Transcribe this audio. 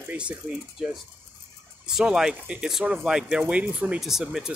Basically just so like it's sort of like they're waiting for me to submit to